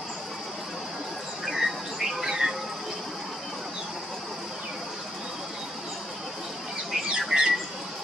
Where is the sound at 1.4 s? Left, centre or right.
Centre.